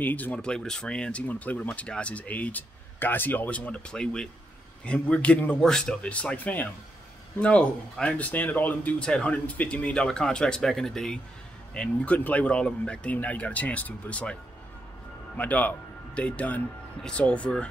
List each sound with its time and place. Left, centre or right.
0.0 s speech: left
0.4 s speech: centre
9.0 s speech: centre
15.3 s speech: left